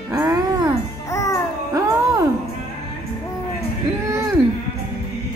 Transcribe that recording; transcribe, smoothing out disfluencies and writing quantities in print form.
Ah. Oh.